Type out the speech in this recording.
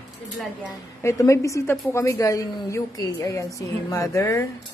Vlog yan. Ito, may bisita po kami galing UK. Ayan, si Mother.